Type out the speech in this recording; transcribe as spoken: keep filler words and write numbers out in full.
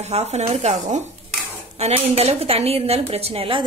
Half an ஹவருக்கு ஆகும். அதனால இந்த அளவுக்கு தண்ணி இருந்தாலும் பிரச்சனை இல்லை. அது.